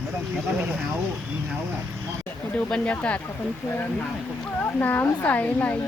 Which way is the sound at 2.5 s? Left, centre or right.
Centre.